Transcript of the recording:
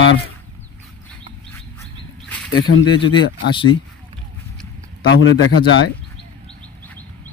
আর এখান দিয়ে যদি আসি তাহলে দেখা যায়।